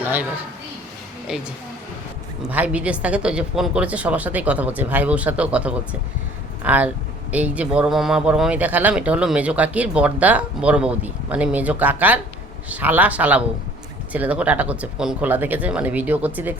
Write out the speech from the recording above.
না এবার এই যে ভাই বিদেশ থাকে তো, যে ফোন করেছে সবার সাথেই কথা বলছে, ভাই বউর সাথেও কথা বলছে। আর এই যে বড় মামা বড় মামি দেখালাম, এটা হলো মেজো কাকির বড়দা বড় বৌদি, মানে মেজো কাকার শালা শালা বউ। ছেলে দেখো টাটা করছে, ফোন খোলা দেখেছে, মানে ভিডিও করছি দেখছে।